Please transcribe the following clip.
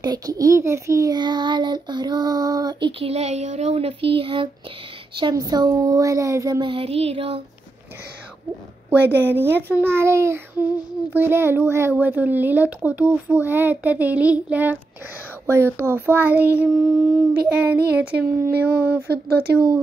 متكئين فيها على الأرائك لا يرون فيها شمسا ولا زمهريرا ودانية عليهم ظلالها وذللت قطوفها تذليلا ويطاف عليهم بآنية من فضة.